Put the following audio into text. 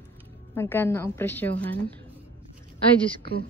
Magkano ang presyohan? Ay, Diyos ko.